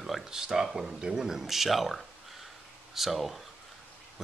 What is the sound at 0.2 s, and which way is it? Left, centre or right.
A man's voice, centre.